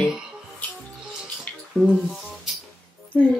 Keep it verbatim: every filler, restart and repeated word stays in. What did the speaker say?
Mm.